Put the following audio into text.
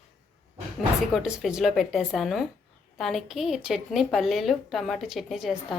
Mixie కొట్టి ఫ్రిడ్జ్లో పెట్టేశాను. దానికి చట్నీ, పల్లీలు టమాటా చట్నీ చేస్తాను.